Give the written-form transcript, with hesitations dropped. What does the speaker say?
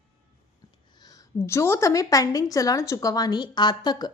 જો તમે પેન્ડિંગ ચલણ ચૂકવવાની આ તક.